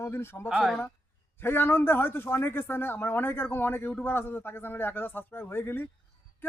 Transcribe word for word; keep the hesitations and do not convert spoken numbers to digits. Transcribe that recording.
কোনোদিন সম্ভব ছিল না। সেই আনন্দে হয়তো অনেকে চ্যানেল, মানে অনেক এরকম অনেক ইউটিউবার আছে যে তাকে চ্যানেলে এক হাজার সাবস্ক্রাইব হয়ে গেলি।